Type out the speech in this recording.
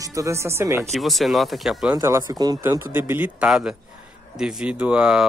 De todas essas sementes. Aqui você nota que a planta ela ficou um tanto debilitada devido a